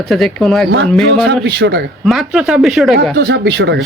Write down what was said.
আচ্ছা, যে কোনো একজন মেয়ে মানুষ 2600 টাকা। মাত্র 2600 টাকা। মাত্র 2600 টাকা।